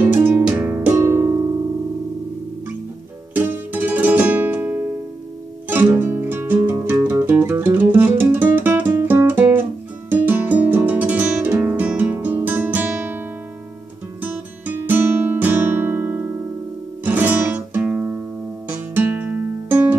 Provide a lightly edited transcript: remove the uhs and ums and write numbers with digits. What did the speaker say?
(no speech)